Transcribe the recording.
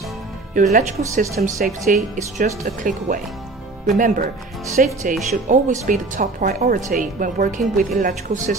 Your electrical system safety is just a click away. Remember, safety should always be the top priority when working with electrical systems.